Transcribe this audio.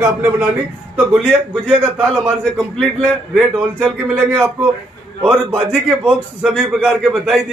आपने बनानी तो गुजिया का थाल हमारे से कंप्लीट लें, रेट होलसेल के मिलेंगे आपको। और बाजी के बॉक्स सभी प्रकार के बताई।